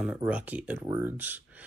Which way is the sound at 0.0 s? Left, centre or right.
Centre.